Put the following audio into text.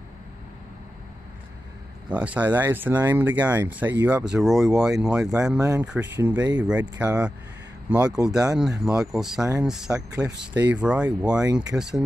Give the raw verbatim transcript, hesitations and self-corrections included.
Like I say, that is the name of the game. Set you up as a Roy White in White Van Man, Christian B, Red Car, Michael Dunn, Michael Sands, Sutcliffe, Steve Wright, Wayne Cusson.